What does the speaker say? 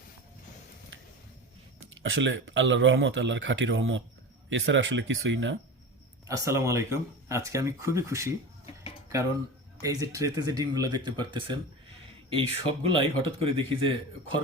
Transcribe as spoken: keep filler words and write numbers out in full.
আসলে আল্লাহর রহমত, আল্লাহর খাঁটি রহমত, এছাড়া আসলে কিছুই না। আসসালামু আলাইকুম। আজকে আমি খুবই খুশি, কারণ এই যে ট্রেতে যে ডিমগুলো দেখতে পারতেছেন, এই সবগুলাই হঠাৎ করে দেখি যে খড়।